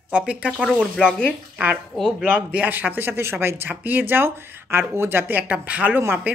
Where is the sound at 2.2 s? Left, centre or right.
Right.